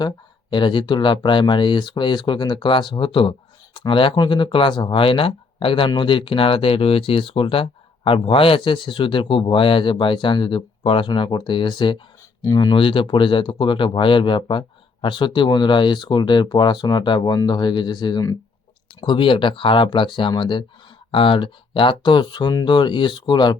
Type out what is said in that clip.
এটা জিতুল্লাহ primary school. এই school কিন্তু ক্লাস হতো, আর এখন কিন্তু ক্লাস হয় না। একদম নদীর কিনারাতে রয়েছে স্কুলটা। আর ভয় আছে, শিশুদের খুব ভয় আছে, বাই চান্স যদি পড়াশোনা করতে এসে নদীতে পড়ে যায় তো খুব একটা ভয়ের ব্যাপার। আর সত্যি বন্ধুরা, এই স্কুলটার পড়াশোনাটা বন্ধ হয়ে গেছে, সেজন্য খুবই একটা খারাপ লাগছে আমাদের। আর এত সুন্দর স্কুল আর।